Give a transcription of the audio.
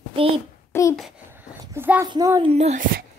Beep, beep. Because that's not enough.